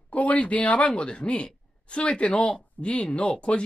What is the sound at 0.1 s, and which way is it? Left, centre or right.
Speech, left.